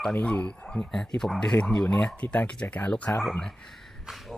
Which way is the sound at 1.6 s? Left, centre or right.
Left.